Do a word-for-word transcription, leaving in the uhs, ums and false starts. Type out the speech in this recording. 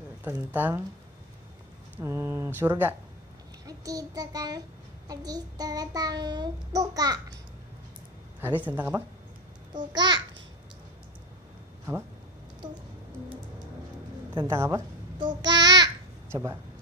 Tentang hmm, surga. Hadis tentang hadis tentang tuka. Hadis tentang apa? Tuka. Apa? Tentang apa? Tuka. Coba.